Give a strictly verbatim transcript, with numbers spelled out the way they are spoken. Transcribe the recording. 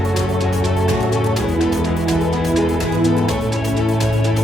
(no speech)